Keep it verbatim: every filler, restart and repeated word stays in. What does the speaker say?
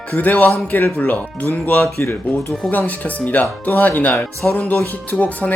그대와 함께를 불러 눈과 귀를 모두 호강시켰습니다. 또한 이날 설운도 히트곡 선행.